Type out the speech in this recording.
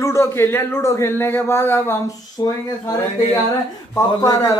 Ludo खेल लिया, ludo खेलने के बाद अब हम सोएंगे, सारे तैयार हैं। पापा।